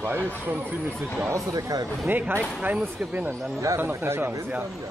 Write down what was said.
Kai ist schon ziemlich sicher, außer der Kai. Nee, Kai muss gewinnen, dann hat er noch eine Chance. Ja.